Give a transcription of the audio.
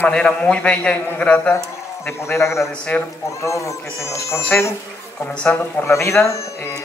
Manera muy bella y muy grata de poder agradecer por todo lo que se nos concede, comenzando por la vida.